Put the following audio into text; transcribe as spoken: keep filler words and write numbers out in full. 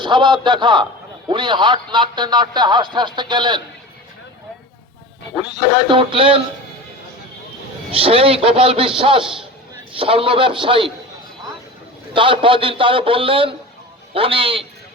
সবার দেখা। উনি হাট নাড়তে নাড়তে হাসতে হাসতে গেলেন। উনি যে বাড়িতে উঠলেন, সেই গোপাল বিশ্বাস স্বর্ণ ব্যবসায়ী, তারপর দিন তারা বললেন উনি।